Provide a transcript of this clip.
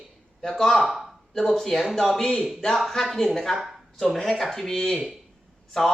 แล้วก็ระบบเสียง Dolby 5.1 นะครับ ส่งไปให้กับทีวี